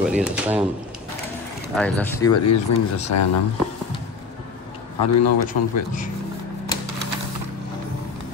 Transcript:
What these are saying. Alright, let's see what these wings are saying then. How do we know which one's which?